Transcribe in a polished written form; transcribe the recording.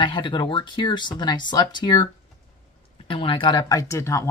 I had to go to work here, so then I slept here. And when I got up, I did not want